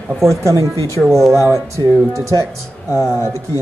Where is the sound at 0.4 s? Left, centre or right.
Right.